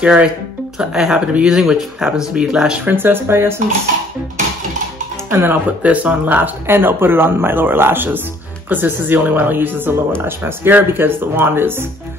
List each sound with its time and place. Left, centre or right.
0.0 s speech: centre
2.8 s speech: right
5.3 s speech: right